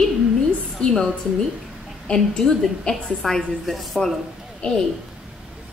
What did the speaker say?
Read Nick's email to Nick and do the exercises that follow. A.